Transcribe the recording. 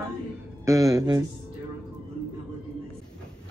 Mm-hmm.